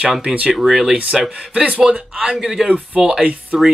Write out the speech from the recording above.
Championship, really. So for this one, I'm going to go for a 3